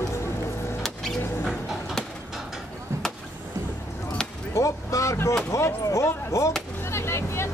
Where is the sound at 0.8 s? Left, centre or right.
Centre.